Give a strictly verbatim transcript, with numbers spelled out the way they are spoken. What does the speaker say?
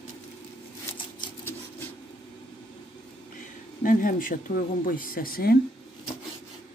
Mən həmişə toyuğun bu hissəsini.